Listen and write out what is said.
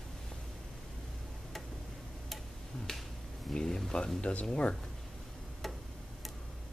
Medium button doesn't work.